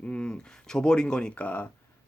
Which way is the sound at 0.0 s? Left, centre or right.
Centre.